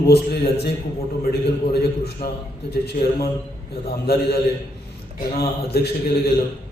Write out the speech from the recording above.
भोसले, ज्यांचंही खूप मोठं medical college आहे कृष्णा, त्याचे चेअरमन, ते आता आमदारी झाले, त्यांना अध्यक्ष केलं गेलं.